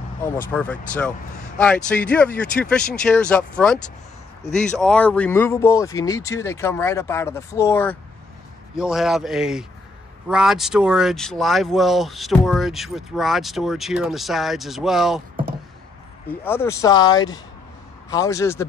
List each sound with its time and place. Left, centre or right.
0.3 s speech: centre
16.4 s speech: centre